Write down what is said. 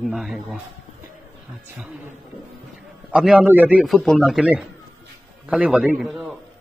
Nahe ko. Acha. Apni khan toh yate football nakhele? Khali volley.